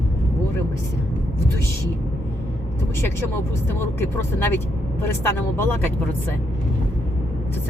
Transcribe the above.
Боремося в душі. Тому що якщо ми опустимо руки, просто навіть перестанемо балакати про це, то це